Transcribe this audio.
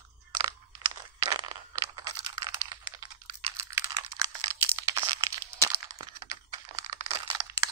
(no speech)